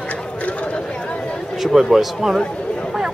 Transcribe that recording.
Triple A boys, 100.